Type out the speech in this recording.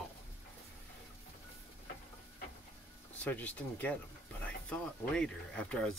So I just didn't get them. But I thought later, after I was